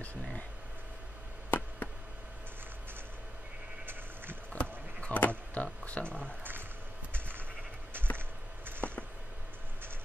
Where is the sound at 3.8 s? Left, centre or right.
Right.